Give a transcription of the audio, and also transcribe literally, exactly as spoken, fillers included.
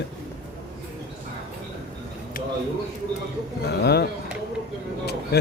자, 이런 식으로만 조금만 아. 더블 up 되면서.